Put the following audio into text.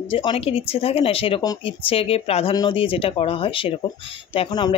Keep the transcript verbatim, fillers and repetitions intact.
যে অনেকের ইচ্ছে থাকে না, সেরকম ইচ্ছেকে প্রাধান্য দিয়ে যেটা করা হয় সেরকম। তো এখন আমরা।